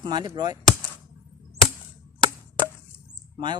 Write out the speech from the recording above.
มาเรียบร้อย ไม้